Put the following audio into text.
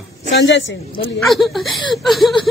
संजय सिंह बोलिए।